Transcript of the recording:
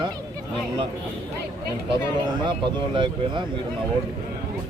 నేనున్నా, నేను పదవిలో ఉన్నా పదవిలో లేకపోయినా మీరు నా ఓటు.